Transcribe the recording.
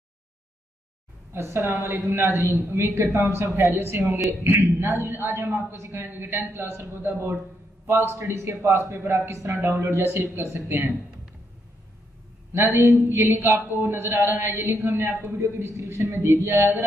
अस्सलाम वालेकुम नाज़रीन, उम्मीद करता हूँ सब खैरियत से होंगे। नाज़रीन, आज हम आपको सिखाएंगे कि 10th class Sargodha board Pak studies के पास पेपर आप किस तरह डाउनलोड या सेव कर सकते हैं। नाज़रीन, ये लिंक आपको नज़र आ रहा है, ये लिंक हमने आपको वीडियो की डिस्क्रिप्शन में दे दिया है। अगर